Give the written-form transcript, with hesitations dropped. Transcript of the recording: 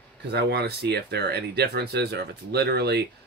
Because I want to see if there are any differences or if it's literally